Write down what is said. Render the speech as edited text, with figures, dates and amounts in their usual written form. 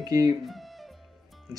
କି।